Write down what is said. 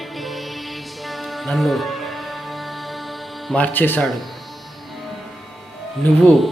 నన్ను మార్చేశాడు. నువ్వు.